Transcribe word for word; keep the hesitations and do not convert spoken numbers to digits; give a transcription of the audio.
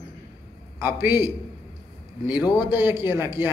අපි නිරෝධය කියලා කියන්නේ.